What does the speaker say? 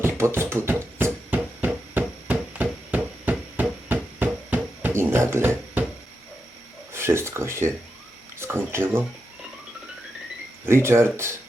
Pod spódnicę. I nagle wszystko się skończyło. Richard.